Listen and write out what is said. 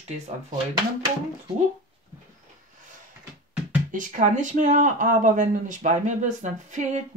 Stehst an folgendem Punkt. Huh. Ich kann nicht mehr, aber wenn du nicht bei mir bist, dann fehlt